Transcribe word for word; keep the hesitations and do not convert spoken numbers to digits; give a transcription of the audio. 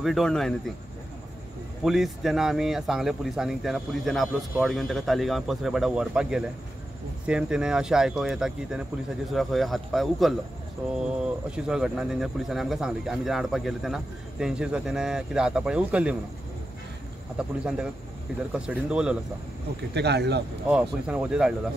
We don't know anything. Police जेन्ना आमी सांगले पुलिसांनी, तेन्ना पुलीस जेन्ना आपलो स्कॉड घेवन ताका तालिगांव पसरे भाटा व्हरपाक गेले, सेम तेणें अशें आयकोंक येता की तेणें पुलिसाचेर सुद्दां खंय हात पांय उखल्लो. सो अशी सुद्दां घटना तेंच्या पुलिसांनी आमकां सांगली की आमी जेन्ना हाडपाक गेले तेन्ना तेंचे सुद्दां तेणें कितें हाता पांय उखल्ली म्हणून. आतां पुलिसान ताका भितर कस्टडीन दवरलेलो आसा. ओके, ताका हाडला? हय, पुलिसान वचत हाडलेलो आसा.